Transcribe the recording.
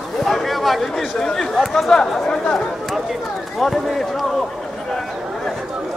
Arkaya bak. Cengiz, Cengiz, arkanda, arkanda. Bravo.